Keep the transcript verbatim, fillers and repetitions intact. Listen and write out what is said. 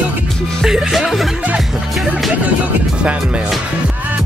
Fan mail.